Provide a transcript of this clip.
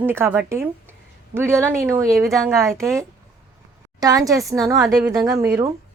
కాబట్టి వీడియోలో నేను ఏ విధంగా అయితే టర్న్ చేస్తున్నానో అదే విధంగా మీరు.